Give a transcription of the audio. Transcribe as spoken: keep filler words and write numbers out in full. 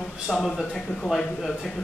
some of the technical, uh, technical.